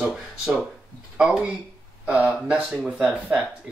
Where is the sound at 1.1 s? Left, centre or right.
Centre.